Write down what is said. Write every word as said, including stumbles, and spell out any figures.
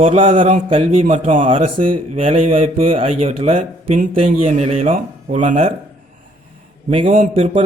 பொருளாதாரம், கல்வி மற்றும் அரசு வேலைவாய்ப்பு ஆகியவற்றில் பின்தங்கிய நிலையிலும் உள்ளனர். மிகவும் பிற்ப.